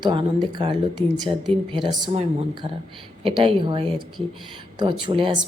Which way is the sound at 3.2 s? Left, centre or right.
Right.